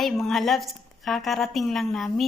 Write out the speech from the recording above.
Ay mga loves, kakarating lang namin.